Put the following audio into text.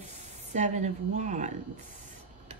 Seven of Wands.